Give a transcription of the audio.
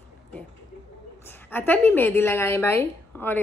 अतः भी मेहंदी लगाए भाई। और।